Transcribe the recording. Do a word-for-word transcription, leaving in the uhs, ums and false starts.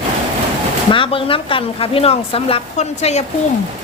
มาเบิ่งน้ำกันค่ะพี่น้องสำหรับคนชัยภูมิ